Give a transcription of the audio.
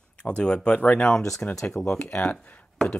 I'll do it. But right now I'm just going to take a look at the